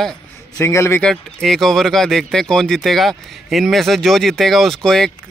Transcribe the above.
Single wicket एक over का, देखते हैं कौन जीतेगा। इनमें से जो जीतेगा उसको एक।